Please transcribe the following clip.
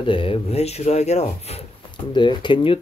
돼. When should I get off? 근데 can you